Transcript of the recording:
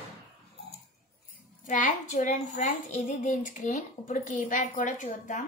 Friends చూడండి friends, ఇది దీని స్క్రీన్. ఇప్పుడు కీప్యాడ్ కూడా చూద్దాం.